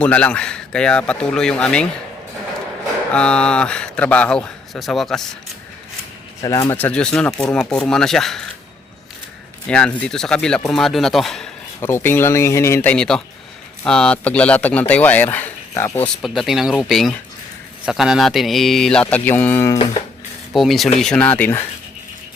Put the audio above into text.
Na lang. Kaya patuloy yung aming trabaho. So sa wakas, salamat sa Diyos, no, na purma-purma na siya. Yan, dito sa kabila, pormado na to. Roofing lang yung hinihintay nito. At paglalatag ng tie wire, tapos pagdating ng roofing, saka na natin ilatag yung foam insulation natin.